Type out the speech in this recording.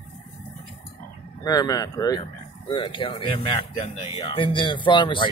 Merrimack, right? Merrimack. Yeah, County. Merrimack, then the Then the pharmacy.